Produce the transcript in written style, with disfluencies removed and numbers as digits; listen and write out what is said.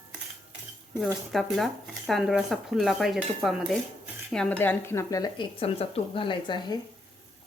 व्यवस्थित आपला तांदूळ असा फुलला पाहिजे तुपामध्ये. यामध्ये आणखीन आपल्याला 1 चमचा तूप घालायचं आहे.